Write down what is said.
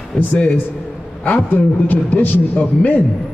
It says, after the tradition of men.